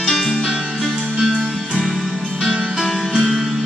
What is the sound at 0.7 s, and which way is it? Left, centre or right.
Music, right.